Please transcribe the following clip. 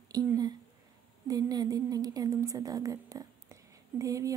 ඉන්න. දෙන්න ඇඳෙන් නැගිට ඇඳුම් සදා ගත්තා. දේවි.